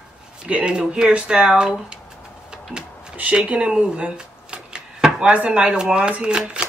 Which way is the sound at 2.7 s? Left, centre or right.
Right.